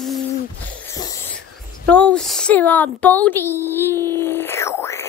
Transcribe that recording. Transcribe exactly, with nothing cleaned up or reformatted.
Oh, sit on Bodie.